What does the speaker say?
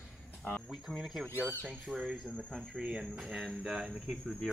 We communicate with the other sanctuaries in the country, and in the case of the deer.